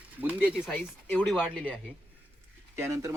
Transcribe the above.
बुंद्याची size एवढी वाढलेली आहे. त्यानंतर.